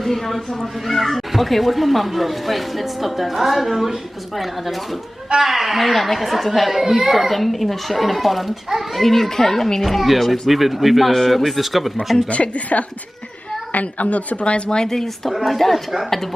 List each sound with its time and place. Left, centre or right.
0.0 s speech: centre
9.8 s speech: centre
12.3 s a woman's voice: left
14.4 s speech: left
14.8 s speech: centre
15.3 s speech: centre
16.0 s speech: centre